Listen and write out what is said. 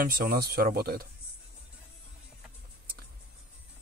У нас все работает.